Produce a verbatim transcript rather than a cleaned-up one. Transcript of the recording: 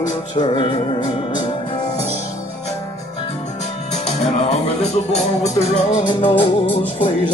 Turns. And a hungry little boy with the runny nose plays.